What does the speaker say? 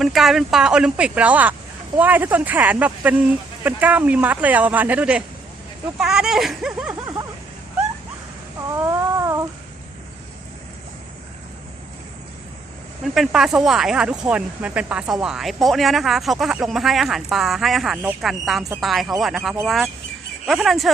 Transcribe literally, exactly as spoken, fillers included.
มันกลายเป็นปลาโอลิมปิกไปแล้วอะว่ายจนแขนแบบเป็นเป็นกล้ามมีมัดเลยอะประมาณนี้ดูดิ ดูปลาดิ โอ้ มันเป็นปลาสวายค่ะทุกคน มันเป็นปลาสวายโป๊ะเนี้ยนะคะเขาก็ลงมาให้อาหารปลาให้อาหารนกกันตามสไตล์เขาอะนะคะ เพราะว่า วัดพนัญเชิง